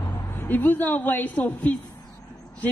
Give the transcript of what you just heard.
Il vous a envoyé son Fils.